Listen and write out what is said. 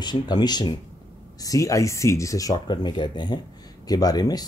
Commission CIC जिसे shortcut में कहते हैं, के बारे में।